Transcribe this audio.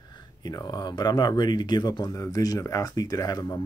You know, but I'm not ready to give up on the vision of athlete that I have in my